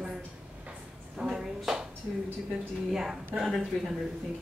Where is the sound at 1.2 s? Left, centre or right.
Centre.